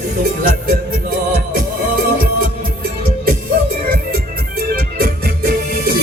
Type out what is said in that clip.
ลุงละเดินลอน